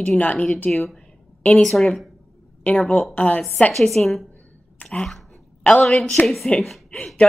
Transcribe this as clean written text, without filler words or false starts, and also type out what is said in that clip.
You do not need to do any sort of interval set chasing, element chasing. Don't